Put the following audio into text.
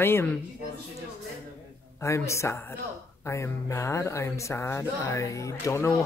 I'm sad. I am mad. I am sad. I don't know.